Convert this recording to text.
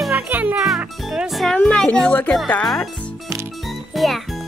Can you look at that? Yeah.